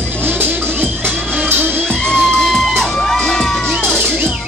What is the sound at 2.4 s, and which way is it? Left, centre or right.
Crowd, centre.